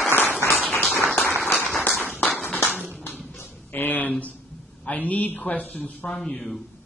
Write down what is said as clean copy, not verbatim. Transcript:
And I need questions from you.